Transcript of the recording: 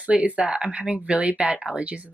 Is that I'm having really bad allergies at